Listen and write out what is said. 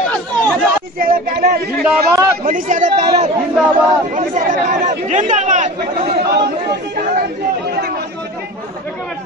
जिंदाबाद। मनीष यादव पैनल जिंदाबाद। मनीष यादव पैनल जिंदाबाद।